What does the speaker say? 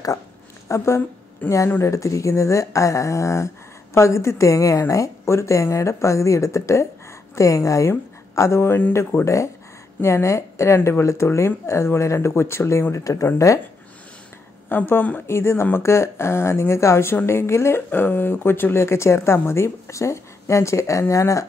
അപ്പം ഞാനിവിടെ എടുത്തിരിക്കുന്നത് പകുതി തേങ്ങയാണ്. ഒരു തേങ്ങയുടെ പകുതി എടുത്തിട്ട് തേങ്ങായും അതിന്റെ കൂടെ ഞാൻ 2 വെളുത്തുള്ളിയും അതുപോലെ 2 കൊച്ചുള്ളിയും കൂടി ഇട്ടിട്ടുണ്ട്. അപ്പം ഇത് നമുക്ക് നിങ്ങൾക്ക് ആവശ്യമുണ്ടെങ്കിൽ കൊച്ചുള്ളിയൊക്കെ ചേർത്താൽ മതി. പക്ഷേ ഞാൻ